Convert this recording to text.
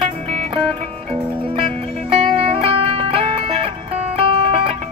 (no speech)